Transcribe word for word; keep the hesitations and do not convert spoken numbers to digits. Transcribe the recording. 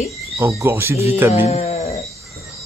Engorgé de vitamines. Euh,